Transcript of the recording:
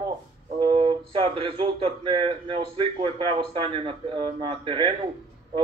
Sad rezultat ne oslikuje pravo stanje na terenu.